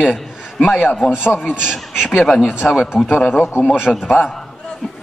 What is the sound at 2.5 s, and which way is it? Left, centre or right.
A man's voice, centre.